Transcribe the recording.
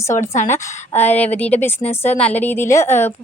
എപ്പിസോഡ്സാണ്. രേവതിയുടെ ബിസിനസ് നല്ല രീതിയിൽ.